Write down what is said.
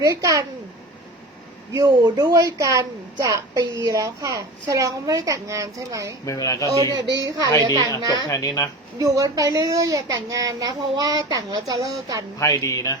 ด้วยกัน อยู่ด้วยกันจะปีแล้วค่ะแสดงว่าไม่ได้แต่งงานใช่ไหม ไม่เป็นไรก็ดี เออเนี่ยดีค่ะ ให้ อย่าแต่งนะ ดีอ่ะจบแค่นี้นะ อยู่กันไปเรื่อยๆอย่าแต่งงานนะ เพราะว่าแต่งแล้วจะเลิกกัน ให้ดีนะ